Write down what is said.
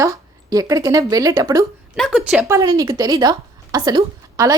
ఎక్కడికైనా వెళ్ళేటప్పుడు నాకు చెప్పాలని నీకు తెలీదా? అసలు అలా?